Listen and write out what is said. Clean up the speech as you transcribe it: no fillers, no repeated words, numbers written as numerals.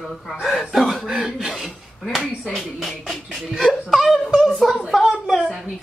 Whenever you say that you make YouTube videos or something, I feel so bad now.